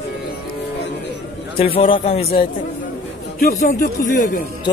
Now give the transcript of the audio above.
Telefon raqamingizni ayting. 99 aka.